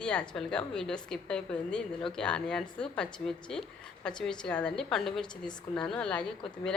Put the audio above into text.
యాక్చువల్గా video skip అయిపోయింది. ఇందులోకి ఆనియన్స్, పచ్చిమిర్చి కాదండి, పండు మిర్చి తీసుకున్నాను. అలాగే కొత్తిమీర.